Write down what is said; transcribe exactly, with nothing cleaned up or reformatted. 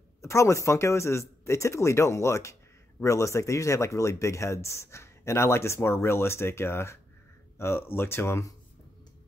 The problem with Funkos is they typically don't look realistic. They usually have like really big heads, and I like this more realistic uh, uh, look to them.